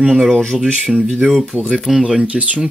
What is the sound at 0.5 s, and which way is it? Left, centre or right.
Speech, centre.